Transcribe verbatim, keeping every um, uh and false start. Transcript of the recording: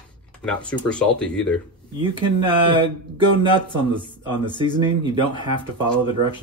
Not super salty either. You can uh, go nuts on the, on the seasoning. You don't have to follow the directions.